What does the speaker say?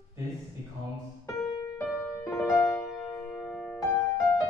This becomes.